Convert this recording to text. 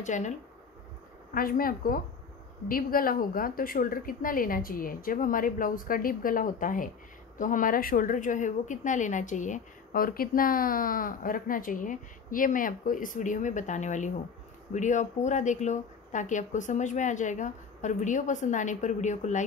Channel. आज मैं आपको डीप गला होगा तो शोल्डर कितना लेना चाहिए। जब हमारे ब्लाउज़ का डीप गला होता है तो हमारा शोल्डर जो है वो कितना लेना चाहिए और कितना रखना चाहिए, ये मैं आपको इस वीडियो में बताने वाली हूँ। वीडियो आप पूरा देख लो ताकि आपको समझ में आ जाएगा। और वीडियो पसंद आने पर वीडियो को लाइक।